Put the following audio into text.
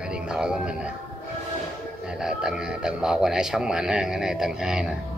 Cái điện thoại của mình nè. Này là tầng 1 hồi nãy sóng mạnh ha, cái này tầng 2 nè.